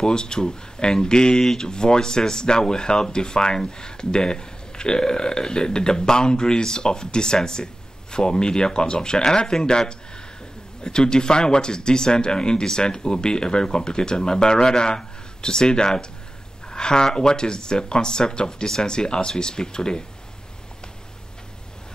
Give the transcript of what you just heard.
Supposed to engage voices that will help define the boundaries of decency for media consumption. And I think that to define what is decent and indecent will be a very complicated matter, but rather to say that what is the concept of decency as we speak today?